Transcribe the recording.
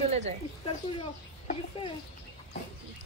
চলে যায়। ইফতার করো, ঠিক আছে?